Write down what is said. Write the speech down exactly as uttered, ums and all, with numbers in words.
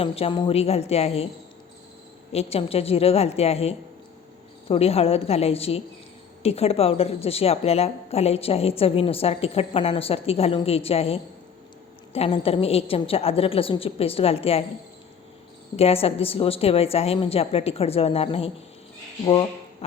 चमचा मोहरी घालते आहे, एक चमचा जिरं घालते आहे, थोडी हळद घालायची. तिखट पावडर जशी आपल्याला घालायची आहे चवीनुसार, तिखटपणानुसार ती घालून घ्यायची आहे. त्यानंतर मी एक चमचा अद्रक लसूणची पेस्ट घालते आहे. गॅस अगदी स्लोच ठेवायचा आहे, म्हणजे आपलं तिखट जळणार नाही व.